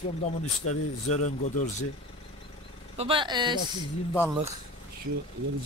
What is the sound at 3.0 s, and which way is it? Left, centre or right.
Speech, centre.